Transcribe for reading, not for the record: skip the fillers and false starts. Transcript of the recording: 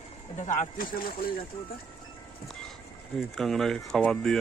দেখো 38 নম্বর কলেজে যাচ্ছে ওটা। এই কাঁকড়াকে খাবার দিয়ে।